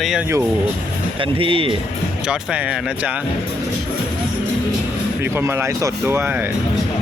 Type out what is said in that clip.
นี่เราอยู่กันที่จ๊อดแฟร์นะจ๊ะ มีคนมาไลฟ์สดด้วย